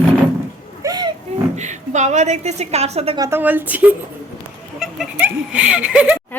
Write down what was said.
বাবা দেখতেছে কার সাথে কথা বলছি।